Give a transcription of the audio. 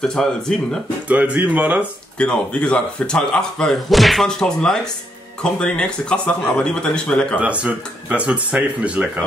Der Teil 7, ne? Teil 7 war das? Genau, wie gesagt, für Teil 8 bei 120.000 Likes kommt dann die nächste krasse Sachen, aber die wird dann nicht mehr lecker. Das wird safe nicht lecker.